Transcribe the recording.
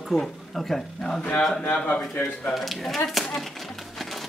Cool. Okay. Now Poppy cares about it. Yeah.